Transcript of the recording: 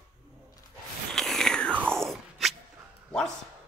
Was?